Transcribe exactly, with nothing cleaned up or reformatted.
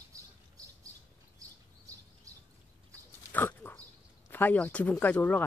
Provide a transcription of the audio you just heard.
봐요. 지붕까지 올라가.